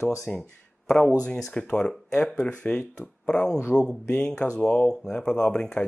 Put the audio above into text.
Então, assim, para uso em escritório é perfeito, para um jogo bem casual, né, para dar uma brincadinha.